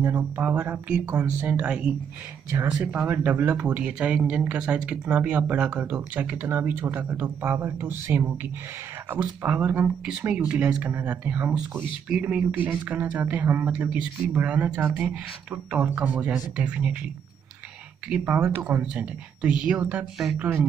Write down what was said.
Engine हो, power आपकी constant आएगी। जहाँ से पावर डेवलप हो रही है, चाहे इंजन का साइज़ कितना भी आप बड़ा कर दो, चाहे कितना भी छोटा कर दो, पावर तो सेम होगी। अब उस पावर को हम किस में यूटिलाइज़ करना चाहते हैं, हम उसको स्पीड में यूटिलाइज़ करना चाहते हैं, हम मतलब कि स्पीड बढ़ाना चाहते हैं, तो टॉर्क कम हो जाएगा डेफिनेटली, क्योंकि पावर तो कांस्टेंट है। तो ये होता है पेट्रोल।